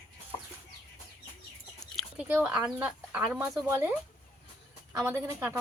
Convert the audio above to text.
কেউ আর মাছও বলে, আমাদের এখানে কাঁটা।